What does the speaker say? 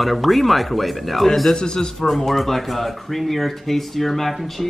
I'm going to re-microwave it now. And this is just for more of a creamier, tastier mac and cheese.